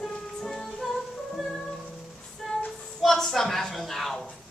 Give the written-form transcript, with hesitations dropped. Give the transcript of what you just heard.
Until the clock sets. What's the matter now?